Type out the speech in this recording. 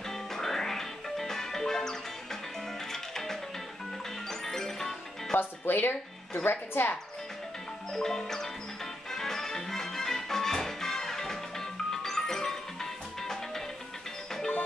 Buster Blader, direct attack.